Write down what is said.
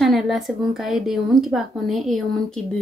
Chanèl la se pou m ka ede yon moun ki pa konnen e yon moun ki bezwen.